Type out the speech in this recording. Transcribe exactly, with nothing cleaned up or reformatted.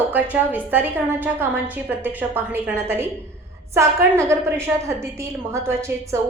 चौकाच्या विस्तारीकरणाच्या कामांची प्रत्यक्ष पाहणी करण्यात आली. चाकण नगर परिषद हद्दीतील महत्त्वाचे चौक.